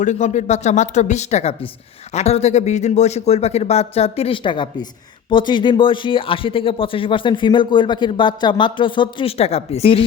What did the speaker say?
Boarding complete বাচ্চা মাত্র 20 টাকা পিস। 18 থেকে 20 দিন বয়সী কোয়েল পাখির বাচ্চা 30 টাকা পিস। 25 দিন বয়সী 80 থেকে 85% ফিমেল কোয়েল পাখির বাচ্চা মাত্র 36 টাকা পিস। 30।